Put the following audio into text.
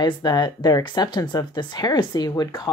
That their acceptance of this heresy would